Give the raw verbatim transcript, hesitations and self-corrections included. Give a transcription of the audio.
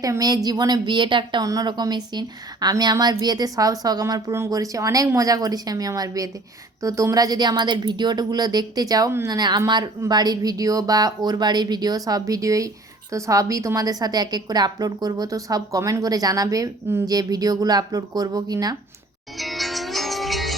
একটা মেয়ের জীবনে বিয়েটা একটা অন্যরকমের সিন। আমি আমার বিয়েতে সব শখ আমার পূরণ করেছি, অনেক মজা করেছি আমি আমার বিয়েতে। তো তোমরা যদি আমাদের ভিডিওগুলো দেখতে চাও, মানে আমার বাড়ির ভিডিও বা ওর বাড়ির ভিডিও, সব ভিডিওই তো সবই তোমাদের সাথে এক এক করে আপলোড করব। তো সব কমেন্ট করে জানাবে যে ভিডিওগুলো আপলোড করব কি না।